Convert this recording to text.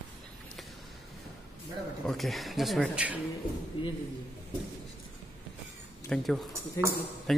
Okay, just wait. Thank you. Thank you.